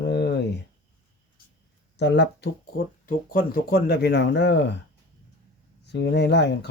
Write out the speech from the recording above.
เลย ต้อนรับทุกคนทุกคนทุกคนเด้อพี่น้องเด้อ ซื้อในไลน์กัน